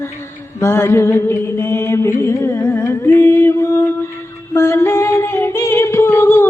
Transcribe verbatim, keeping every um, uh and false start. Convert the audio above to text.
மறு நினைவின்றி உன் மலரடி. புகு.